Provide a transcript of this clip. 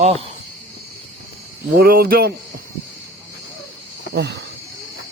Ah. Vuruldum. Ah.